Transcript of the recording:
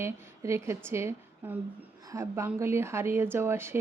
রেখেছে। বাঙালি হারিয়ে যাওয়া সেই।